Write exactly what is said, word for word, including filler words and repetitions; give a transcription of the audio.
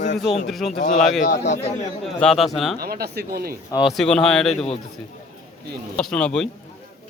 কিছু উনত্রিশ উনত্রিশ লাগে, জাত আছে না? আমারটা চিকনই। ও চিকন, হ্যাঁ এটাই তো বলতেছি। অষ্টানব্বই।